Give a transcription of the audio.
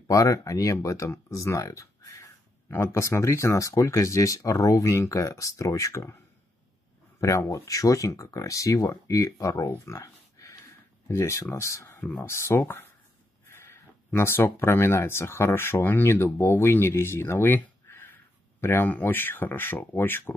Пары, они об этом знают. Вот посмотрите, насколько здесь ровненькая строчка. Прям вот четенько, красиво и ровно. Здесь у нас носок. Носок проминается хорошо, не дубовый, не резиновый. Прям очень хорошо, очень круто.